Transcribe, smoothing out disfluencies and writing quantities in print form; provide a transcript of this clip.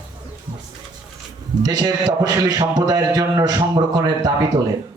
দেশের তপশিলি সম্প্রদায়ের জন্য সংরক্ষণের দাবি তোলেন।